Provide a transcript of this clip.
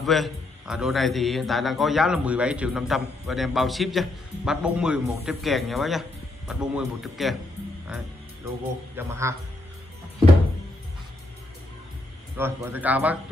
V. Đôi này thì hiện tại đang có giá là 17 triệu 500 và đem bao ship nhé. Bát 40 một trép kèn nha bác nhé. Bát 40 một trép kèn. Đấy, logo Yamaha. Rồi, mời tất cả bác.